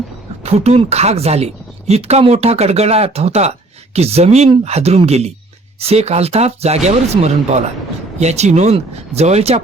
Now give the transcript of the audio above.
फुटून खाक झाले. इतका मोठा गडगडाट होता की जमीन हादरून गेली. शेख अल्ताफ जाग्यावरच मरण पावला. याची नोंद जवळच्या.